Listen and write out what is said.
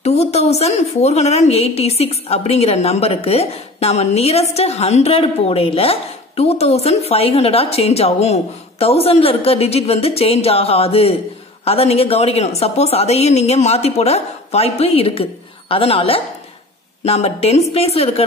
2486 அப்படிங்கிற நம்பருக்கு நாம நியரஸ்ட் 100 போடையில 2500 சேஞ்ச் ஆகும். 1000ல இருக்க டிஜிட் வந்து சேஞ்ச் ஆகாது. அதை நீங்க கவனிக்கணும். சப்போஸ் அதையும் நீங்க மாத்தி போட வாய்ப்பு இருக்கு. அதனால நம்ம டென்ஸ் பிளேஸ்ல இருக்க